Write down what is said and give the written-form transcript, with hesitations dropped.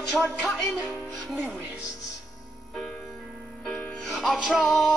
Tried cutting me wrists. I tried.